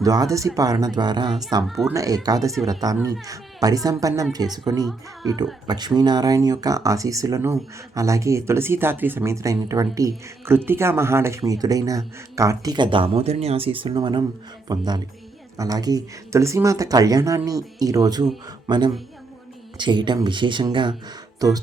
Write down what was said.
ద్వాదశి పారణ ద్వారా సంపూర్ణ ఏకాదశి వ్రతాన్ని పరిసంపన్నం చేసుకొని ఇటు లక్ష్మీనారాయణ యొక్క ఆశీస్సులను, అలాగే తులసీదాత్రి సమేతుడైనటువంటి కృత్తికా మహాలక్ష్మీయుతుడైన కార్తీక దామోదరుని ఆశీస్సులను మనం పొందాలి. అలాగే తులసీమాత కళ్యాణాన్ని ఈరోజు మనం చేయటం విశేషంగా.